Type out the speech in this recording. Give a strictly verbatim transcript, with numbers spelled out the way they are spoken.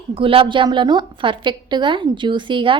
గులాబ్ జాములను పర్ఫెక్ట్గా, జ్యూసీగా.